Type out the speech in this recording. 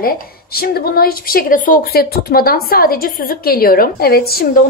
Şimdi bunu hiçbir şekilde soğuk suya tutmadan sadece süzüp geliyorum. Evet, şimdi